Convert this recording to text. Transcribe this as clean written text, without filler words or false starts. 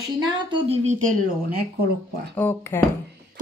Macinato di vitellone, eccolo qua. Ok.